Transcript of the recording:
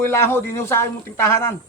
Lang ho, din ho sa aking munting tahanan.